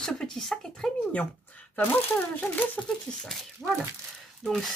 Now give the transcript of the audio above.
Ce petit sac est très mignon. Enfin, moi, j'aime bien ce petit sac. Voilà. Donc,